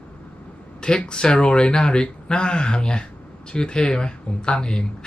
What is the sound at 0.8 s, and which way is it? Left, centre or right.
Speech, left.